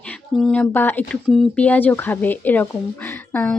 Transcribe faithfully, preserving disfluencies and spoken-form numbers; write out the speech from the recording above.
বা একটু পেঁয়াজও খাবে এরকম।